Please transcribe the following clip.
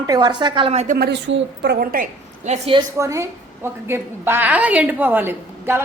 ఉంటాయి. వర్షాకాలం అయితే మరీ సూపర్గా ఉంటాయి. ఇలా చేసుకొని ఒక బాగా ఎండిపోవాలి.